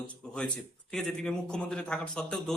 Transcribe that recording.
হয়েছে, ঠিক আছে। তিনি মুখ্যমন্ত্রী থাকার সত্ত্বেও।